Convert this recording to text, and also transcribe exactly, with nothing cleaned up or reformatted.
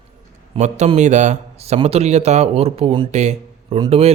మొత్తం మీద సమతుల్యత, ఓర్పు ఉంటే రెండు వేల.